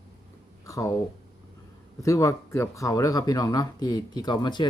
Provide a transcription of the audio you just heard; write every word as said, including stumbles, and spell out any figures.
เขา ถือว่าเกือบเข่าแล้วครับพี่น้องเนาะที่ที่เก่ามาเชียร์